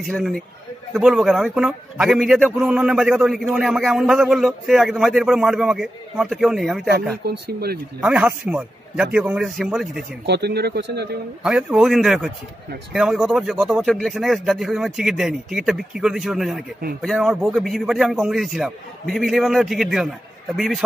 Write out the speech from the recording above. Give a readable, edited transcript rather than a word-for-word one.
ছিলেন উনি, তো বলবো কেন? আমি কোনো আগে মিডিয়াতে কোনো অন্যান্য বাজে কথা বলিনি, কিন্তু উনি আমাকে এমন ভাষা বললো, সে একদম হয়তো এরপরে মারবে আমাকে। আমার তো কেউ নেই, আমি তো একা। কোন সিম্বলে জিতলেন? আমি হাত সিম্বল, জাতীয় কংগ্রেসের সিম্বলে জিতেছি আমি। কতদিন ধরে করছেন জাতীয় কংগ্রেস? আমি বহুদিন ধরে করছি, কিন্তু আমাকে গত বছর ইলেকশনে জাতীয় কংগ্রেস টিকিট দেয়নি, টিকিটটা বিক্রি করে দিয়েছিল অন্যজনকে। ওই জন্য আমার বউকে বিজেপি পার্টি, আমি কংগ্রেসে ছিলাম, বিজেপি 11 টিকিট দিল না, তা বিজেপি।